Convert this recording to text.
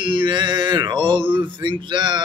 And all the things I